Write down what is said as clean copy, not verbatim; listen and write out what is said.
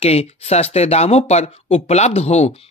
के सस्ते दामों पर उपलब्ध हो।